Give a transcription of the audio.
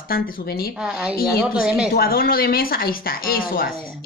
Bastante souvenir. Ah, ahí, adorno de mesa. Y tu adorno de mesa, ahí está, eso haces.